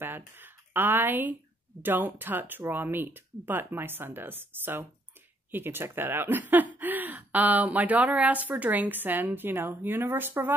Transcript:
bad. I don't touch raw meat, but my son does, so he can check that out. My daughter asked for drinks, and, you know, universe provides.